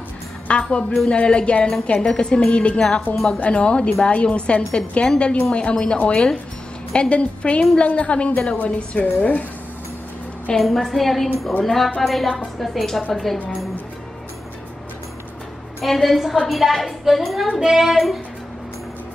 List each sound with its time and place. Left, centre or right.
0.5 s a woman's voice: left
10.6 s a woman's voice: centre
15.8 s a woman's voice: centre
17.6 s child singing: centre
17.9 s a woman's voice: centre